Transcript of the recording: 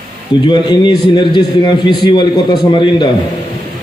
Tujuan ini sinergis dengan visi Wali Kota Samarinda.